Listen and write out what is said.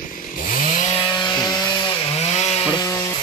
ನೋಡು.